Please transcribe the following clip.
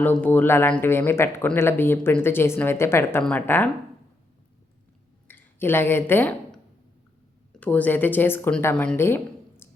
బూర్లు అలాంటివి ఏమీ పెట్టకుండా ఇలా బియ్యం పిండితో చేసినవి అయితే పెడతామన్నమాట. ఇలాగైతే పూజ అయితే చేసుకుంటామండి.